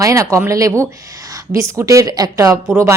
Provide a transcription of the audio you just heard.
হয় না কমলা লেবু বিস্কুটের একটা পুরো।